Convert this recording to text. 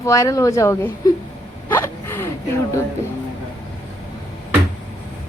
Viral हो जाओगे YouTube पे।